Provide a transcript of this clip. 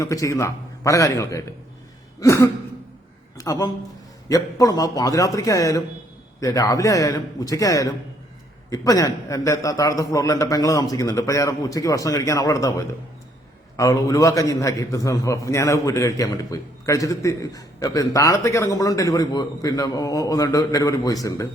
ഒക്കെ ചെയ്യുന്ന പല കാര്യങ്ങൾക്കായിട്ട്. അപ്പം എപ്പോഴും ആ പാതിരാത്രിക്കായാലും രാവിലെ ആയാലും ഉച്ചയ്ക്കായാലും, ഇപ്പം ഞാൻ എന്റെ താഴത്തെ ഫ്ലോറിൽ എന്റെ പെങ്ങൾ താമസിക്കുന്നുണ്ട്. ഇപ്പം ഞാൻ ഉച്ചയ്ക്ക് ഭക്ഷണം കഴിക്കാൻ അവളടുത്താണ് പോയത്. അവൾ ഉലുവാക്കഞ്ഞി ഉണ്ടാക്കിയിട്ട് അപ്പം ഞാനത് പോയിട്ട് കഴിക്കാൻ വേണ്ടി പോയി. കഴിച്ചിട്ട് പിന്നെ താഴത്തേക്ക് ഇറങ്ങുമ്പോഴും ഡെലിവറി പിന്നെ ഒന്ന് രണ്ട് ഡെലിവറി ബോയ്സ് ഉണ്ട്.